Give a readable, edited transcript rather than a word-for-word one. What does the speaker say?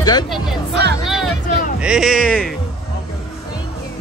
Good? Hey.